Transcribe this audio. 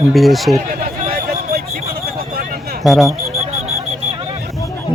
BSF তারা।